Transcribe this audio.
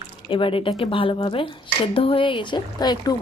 এবার এটাকে ভালোভাবে সেদ্ধ হয়ে গেছে, তো একটু।